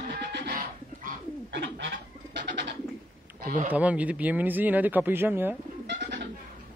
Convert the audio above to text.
Oğlum tamam, gidip yeminizi yiyin hadi, kapayacağım ya.